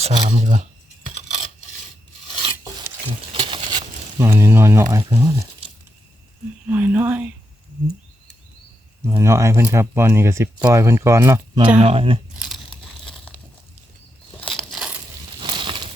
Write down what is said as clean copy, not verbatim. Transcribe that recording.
สามอยู่บ่ หน่อยนี้หน่อยหน่อยเพิ่นว่า น้อยน้อย หน่อยหน่อยเพิ่นครับบอนนี้ก็สิปล่อยเพิ่นก่อนเนาะหน่อยหน่อยนี่